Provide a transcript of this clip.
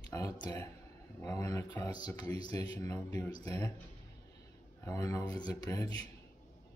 Out there. I went across the police station, nobody was there. I went over the bridge.